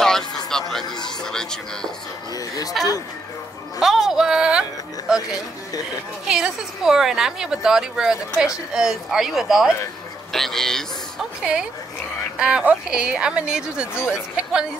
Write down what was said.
Charge for stuff like this just to let you know. So. Yeah, this too. Oh, okay. Hey, this is Cora, and I'm here with Dottie World. The question is, are you a dot? And is. Okay. Okay, I'm gonna need you to do is pick one of these.